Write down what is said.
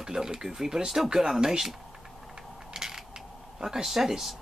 A little bit goofy, but it's still good animation. Like I said, it's